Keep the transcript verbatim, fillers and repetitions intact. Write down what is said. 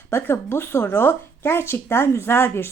Bakın bu soru gerçekten güzel bir